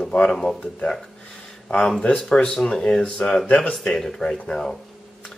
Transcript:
The bottom of the deck. This person is devastated right now.